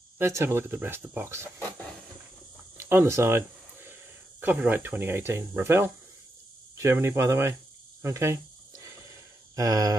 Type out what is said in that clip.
Let's have a look at the rest of the box. On the side, copyright 2018 Revell, Germany, by the way. Okay.